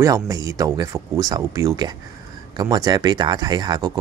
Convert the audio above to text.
好有味道嘅復古手錶嘅。咁或者俾大家睇下嗰個。